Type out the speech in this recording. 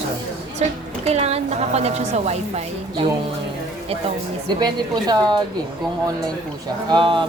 Sir, kailangan nakakonect siya sa wifi. Yung Itong mismo. Depende po sa game kung online po siya.